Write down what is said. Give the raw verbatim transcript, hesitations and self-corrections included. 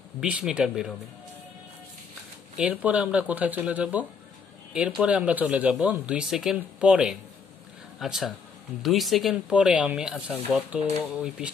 বিশ মিটার বের হবে। এরপরে আমরা কোথায় চলে যাব? এরপরে আমরা চলে যাব দুই সেকেন্ড পরে। আচ্ছা, দুই সেকেন্ড পরে আমি, আচ্ছা গত ওই পৃষ্ঠা।